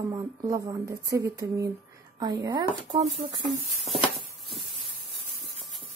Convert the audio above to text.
Лаванди. Це вітамін А і Е комплексний.